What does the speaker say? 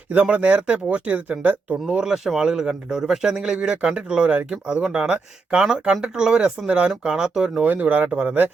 ഇത് നമ്മൾ നേരത്തെ പോസ്റ്റ് ചെയ്തിട്ടുണ്ട്. 90 ലക്ഷം ആളുകൾ കണ്ടിട്ടുണ്ട്. ഒരു പക്ഷേ നിങ്ങൾ ഈ വീഡിയോ കണ്ടിട്ടുള്ളവരായിരിക്കും. അതുകൊണ്ടാണ് കണ്ടിട്ടുള്ളവർ യെസ് എന്നിടാനും കാണാത്തവർ നോ എന്ന് വിടാനായിട്ട് പറയുന്നത്.